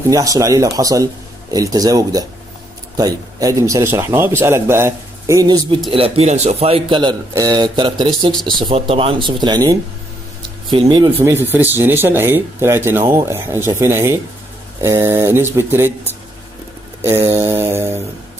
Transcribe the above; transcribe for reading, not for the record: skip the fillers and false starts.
يحصل عليه لو حصل التزاوج ده. طيب، ادي المثال اللي شرحناه. بيسألك بقى إيه نسبه ال appearance of high color characteristics، الصفات طبعا، صفة العينين في ال male وال female في ال first generation. اهي طلعت هنا اهو، إحنا شايفينها اهي، نسبه red.